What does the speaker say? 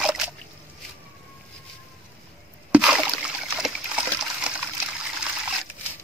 (no speech)